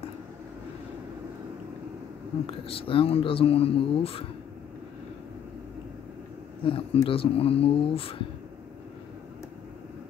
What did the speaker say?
Okay, so that one doesn't want to move. That one doesn't want to move.